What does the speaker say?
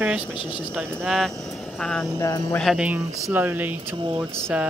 Which is just over there, and we're heading slowly towards